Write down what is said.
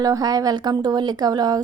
Hello hi, welcome to Vallika vlog.